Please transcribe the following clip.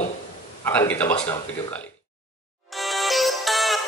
Akan kita bahas dalam video kali ini.